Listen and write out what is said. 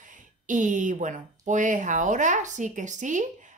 Y bueno, pues ahora sí que sí.